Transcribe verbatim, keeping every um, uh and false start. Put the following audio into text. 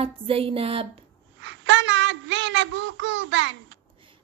زينب؟ صنعت زينب كوبا.